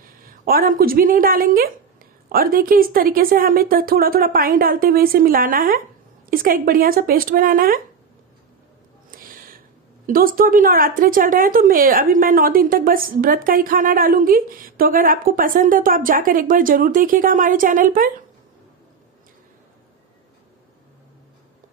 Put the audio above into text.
और हम कुछ भी नहीं डालेंगे। और देखिए इस तरीके से हमें थोड़ा थोड़ा पानी डालते हुए इसे मिलाना है। इसका एक बढ़िया सा पेस्ट बनाना है। दोस्तों अभी नवरात्रे चल रहे हैं तो अभी मैं 9 दिन तक बस व्रत का ही खाना डालूंगी। तो अगर आपको पसंद है तो आप जाकर एक बार जरूर देखिएगा हमारे चैनल पर।